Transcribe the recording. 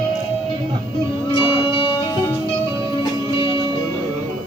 (no speech)